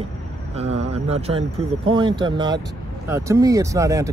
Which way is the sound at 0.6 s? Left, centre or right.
Centre.